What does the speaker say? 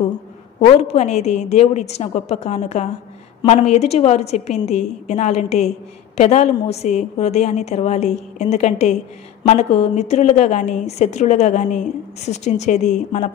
ఓర్పు అనేది దేవుడు ఇచ్చిన గొప్ప కానుక. మనం ఎదుటివారు చెప్పింది వినాలంటే పెదాలు మూసి హృదయాన్ని తెరవాలి. ఎందుకంటే మనకు మిత్రులుగా కానీ శత్రువులుగా కానీ సృష్టించేది మన.